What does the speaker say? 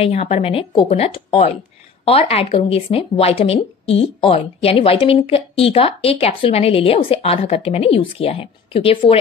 यहाँ पर मैंने कोकोनट ऑयल और ऐड करूंगी इसमें vitamin E oil, यानी विटामिन ई का एक कैप्सूल मैंने ले लिया, उसे आधा करके मैंने यूज किया है क्योंकि 4